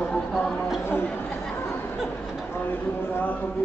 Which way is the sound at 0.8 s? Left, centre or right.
Left.